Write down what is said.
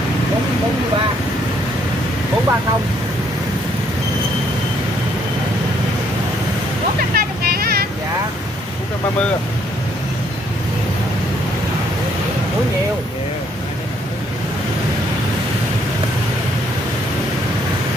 443 430. 430 ngàn hả anh? Dạ. 430. Muối nhiều. Nhiều.